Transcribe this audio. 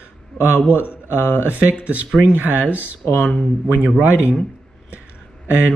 What effect the spring has on when you're riding, and